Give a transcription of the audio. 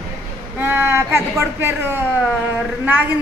పెద్ద కొడుకు పేరు నాగిన్.